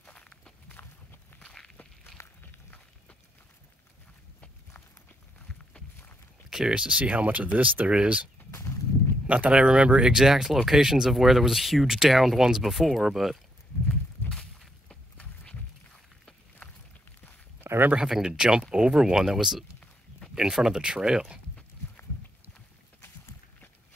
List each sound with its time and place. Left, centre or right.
0.0 s walk: centre
6.5 s speech: centre
8.5 s a sound: left
9.3 s speech: centre
10.1 s speech: centre
14.9 s walk: centre
17.6 s a sound: right
17.9 s speech: centre